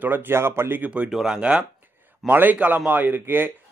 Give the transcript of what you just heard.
தொடர்ச்சியாக பள்ளிக்கு போயிட்டு வராங்க. மழைக்காலமாக இருக்குது.